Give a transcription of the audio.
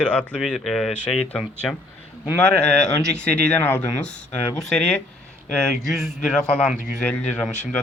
Adlı bir şeyi tanıtacağım. Bunlar önceki seriden aldığımız. Bu seri 100 lira falandı. 150 lira mı? Şimdi.